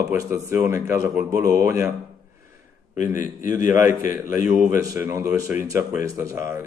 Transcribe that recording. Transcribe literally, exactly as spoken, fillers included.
Prestazione in casa col Bologna. Quindi io direi che la Juve, se non dovesse vincere questa, già.